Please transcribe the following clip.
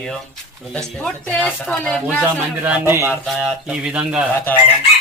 పూజా మందిరాన్ని ఈ విధంగా.